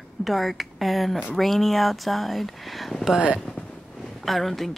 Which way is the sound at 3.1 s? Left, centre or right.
Centre.